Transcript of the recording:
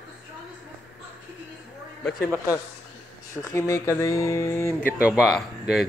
Bache makas sukhime kadin kito ba de.